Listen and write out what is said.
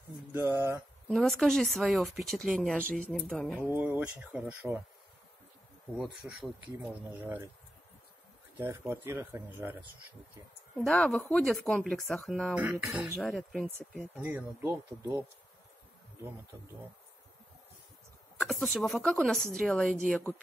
Да. Ну, расскажи свое впечатление о жизни в доме. Ой, очень хорошо. Вот шашлыки можно жарить. Хотя и в квартирах они жарят шашлыки. Да, выходят в комплексах на улицу и жарят, в принципе. Не, ну дом-то дом. Дом это дом. Слушай, Вова, как у нас созрела идея купить?